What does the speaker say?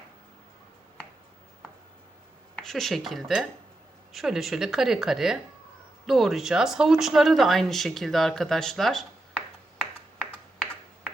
Şu şekilde şöyle şöyle kare kare doğrayacağız. Havuçları da aynı şekilde arkadaşlar.